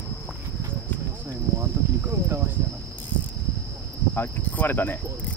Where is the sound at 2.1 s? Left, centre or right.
Right.